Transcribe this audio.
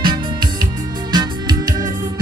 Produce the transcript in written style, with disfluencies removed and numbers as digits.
(no speech)